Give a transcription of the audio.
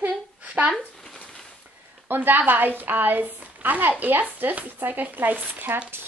Stand. Und da war ich als allererstes, ich zeige euch gleich das Kärtchen.